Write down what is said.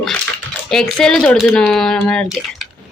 XL ದೊಡ್ಡದು ನಮ್ಮ ಮನೆಯವ್ರಿಗೆ.